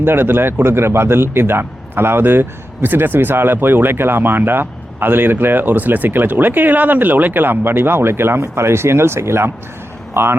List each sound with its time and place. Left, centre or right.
0.0 s a man's voice: right